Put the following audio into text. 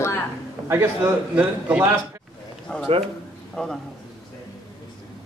I guess the last. Hold on. Hold on.